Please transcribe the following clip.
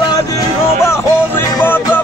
De João Barroso e bota.